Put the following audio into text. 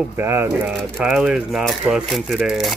Bad, bro. Tyler's not plussing today.